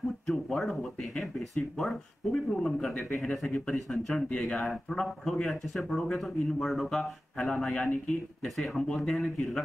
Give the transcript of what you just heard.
कुछ जो वर्ड होते हैं बेसिक वर्ड वो भी प्रॉब्लम कर देते हैं, जैसे कि परिसंचरण दिया गया है, थोड़ा पढ़ोगे अच्छे से पढ़ोगे तो इन वर्डों का फैलाना, यानी कि जैसे हम बोलते हैं ना कि